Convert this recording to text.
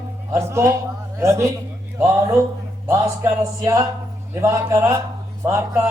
అర్కో Ravi Bhanu భాస్కరస్య Divakara.